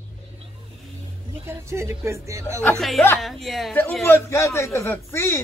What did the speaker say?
You gotta change the question. Okay, yeah. So how much can take to succeed?